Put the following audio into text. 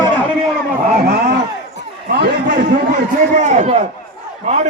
அருமையான மாடு. ஆஹா, super super super. மாடு.